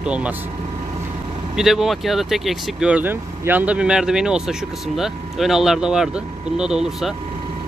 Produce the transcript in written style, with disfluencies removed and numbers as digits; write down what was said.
Olmaz. Bir de bu makinede tek eksik gördüğüm, yanda bir merdiveni olsa şu kısımda, ön allarda vardı. Bunda da olursa.